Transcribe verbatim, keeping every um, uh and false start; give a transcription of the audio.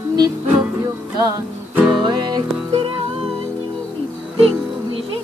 Mi propio canto extraño, mi tengo mi.